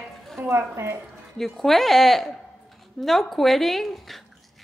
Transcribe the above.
Or quit. You quit? No quitting.